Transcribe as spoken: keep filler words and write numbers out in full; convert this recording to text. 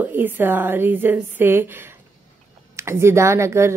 इस रीज़न से जिदान अगर।